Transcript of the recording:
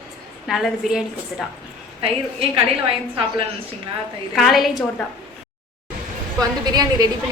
நல்லது, பிரியாணி கொடுத்துட்டா. தயிர் ஏன் கடையில் வாங்கி சாப்பிடலாம்னு நினச்சிங்களா? தயிர். காலையிலேயும் சோறு தான். இப்போ வந்து பிரியாணி ரெடி பண்ணி.